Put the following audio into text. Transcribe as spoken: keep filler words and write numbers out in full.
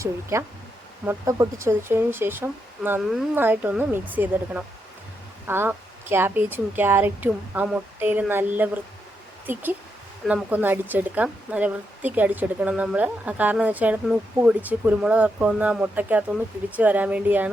ഒഴിക്കാം. മുട്ട പൊട്ടിച്ചൊഴിച്ചതിന് ശേഷം നന്നായിട്ടൊന്ന് മിക്സ് ചെയ്തെടുക്കണം. ആ ക്യാബേജും ക്യാരറ്റും ആ മുട്ടയിൽ നല്ല വൃത്തിക്ക് നമുക്കൊന്ന് അടിച്ചെടുക്കാം. നല്ല വൃത്തിക്ക് അടിച്ചെടുക്കണം നമ്മൾ. കാരണം എന്ന് വെച്ചാൽ അതിനകത്തുനിന്ന് ഉപ്പ് പിടിച്ച് കുരുമുളകൊക്കെ ഒന്ന് ആ മുട്ടയ്ക്കകത്തൊന്ന് പിടിച്ച് വരാൻ വേണ്ടിയാണ്.